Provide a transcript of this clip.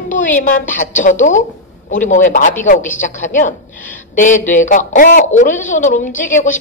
부위만 다쳐도 우리 몸에 마비가 오기 시작하면 내 뇌가 오른손을 움직이고